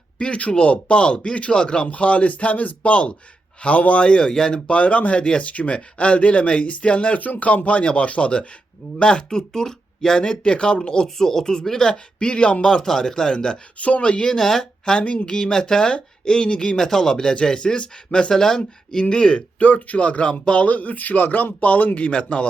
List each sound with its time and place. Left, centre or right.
0.2 s speech: left
4.0 s speech: left
4.6 s speech: left
5.2 s speech: left
5.5 s speech: left; by 10.2 s centre
10.2 s speech: left
12.6 s speech: centre
13.7 s speech: left
19.5 s speech: left
22.1 s speech: left